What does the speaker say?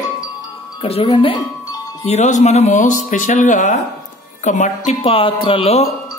ఇక్కడ చూడండి, ఈరోజు మనము స్పెషల్గా ఒక మట్టి పాత్రలో